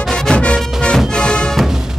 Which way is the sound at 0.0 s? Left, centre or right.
Centre.